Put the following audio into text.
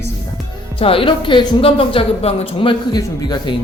있습니다. 자, 이렇게 중간방 작은 방은 정말 크게 준비가 되어.